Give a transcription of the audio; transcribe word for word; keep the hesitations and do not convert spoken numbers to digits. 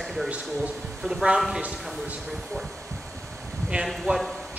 Secondary schools for the Brown case to come to the Supreme Court. And what